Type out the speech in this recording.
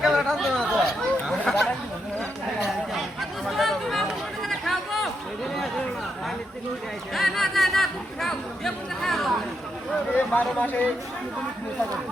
12 মাসে।